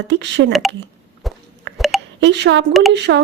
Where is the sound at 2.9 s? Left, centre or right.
Right.